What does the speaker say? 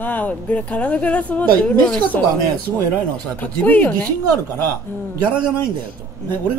は空のグラス持ってうろうろメシカとかね、すごい偉いのはさ、やっぱ自分に自信があるから、ギャラじゃないんだよと。ね、俺。